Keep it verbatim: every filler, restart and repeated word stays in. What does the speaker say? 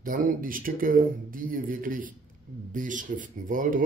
Dann die Stücke, die ihr wirklich beschriften wollt.